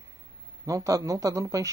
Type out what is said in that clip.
Não tá dando pra enxergar.